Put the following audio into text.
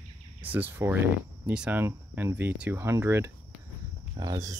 This is for a Nissan NV200. This is